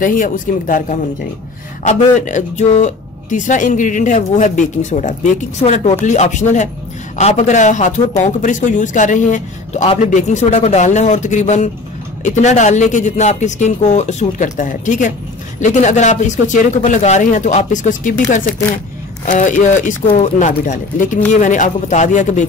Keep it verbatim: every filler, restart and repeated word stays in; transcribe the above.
दही है उसकी मिकदार कम होनी चाहिए। अब जो तीसरा इंग्रेडिएंट है वो है baking soda. Baking soda totally optional है। आप अगर हाथों और पाँव के ऊपर इसको यूज़ कर रहे हैं तो आपने बेकिंग सोडा को डालना है और तकरीबन इतना डालने के जितना आपकी स्किन को सूट करता है, ठीक है। लेकिन अगर आप इसको चेहरे के ऊपर लगा रहे हैं तो आप इसको स्किप भी कर सकते हैं, इसको ना भी डालें। लेकिन ये मैंने आपको बता दिया कि।